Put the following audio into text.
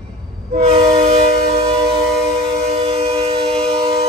(no speech)